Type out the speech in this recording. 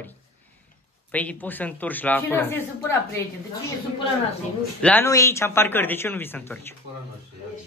Păi poți să întorci la acolo. Și nu se supăra, prieten. De ce e supărat Nasi? Nu știu. La noi aici, în parcări, de ce nu vii să întorci?